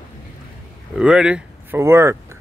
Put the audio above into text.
Ready for work.